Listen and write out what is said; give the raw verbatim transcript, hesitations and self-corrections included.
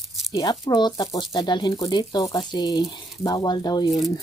I-uproot, tapos dadalhin ko dito kasi bawal daw yun.